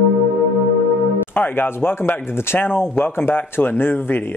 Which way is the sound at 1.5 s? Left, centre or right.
Left.